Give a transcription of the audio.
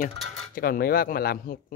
Chứ còn mấy bác mà làm không.